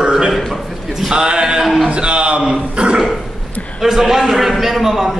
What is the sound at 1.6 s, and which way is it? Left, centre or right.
Speech, centre.